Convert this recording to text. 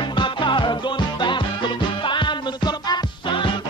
In my car, going fast, looking to find me some action.